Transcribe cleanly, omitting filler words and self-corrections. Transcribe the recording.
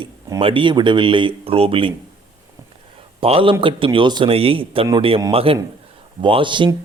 மடிய விடவில்லை ரோபிலிங். பாலம் கட்டும் யோசனையை தன்னுடைய மகன்.